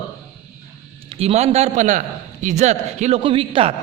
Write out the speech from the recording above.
इमानदारपणा, इज्जत हे लोक विकतात.